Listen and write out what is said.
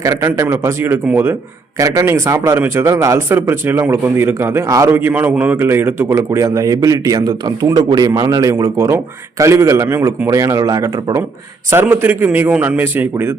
கரெக்டான டைமில் பசி எடுக்கும் போது கரெக்டாக நீங்கள் சாப்பிட ஆரம்பிச்சதால் அந்த அல்சர் பிரச்சனைலாம் உங்களுக்கு வந்து இருக்காது. ஆரோக்கியமான உணவுகளை எடுத்துக்கொள்ளக்கூடிய அந்த எபிலிட்டி, அந்த தூண்டக்கூடிய மனநிலை உங்களுக்கு வரும். கழிவுகள் எல்லாமே உங்களுக்கு முறையான அளவில் அகற்றப்படும். சருமத்திற்கு மிகவும் நன்மை செய்யக்கூடியது.